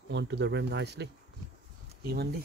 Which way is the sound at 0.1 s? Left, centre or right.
Right.